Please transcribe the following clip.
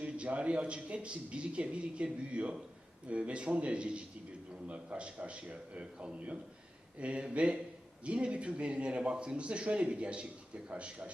Cari açık hepsi birike birike büyüyor ve son derece ciddi bir durumla karşı karşıya kalınıyor. Ve yine bütün verilere baktığımızda şöyle bir gerçeklikle karşı karşıya.